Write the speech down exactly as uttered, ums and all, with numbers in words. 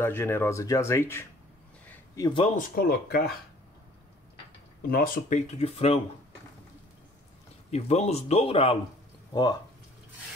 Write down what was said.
Generosa de azeite e vamos colocar o nosso peito de frango e vamos dourá-lo, ó.